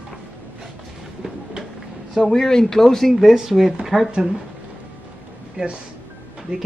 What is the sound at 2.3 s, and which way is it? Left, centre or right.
Speech, centre.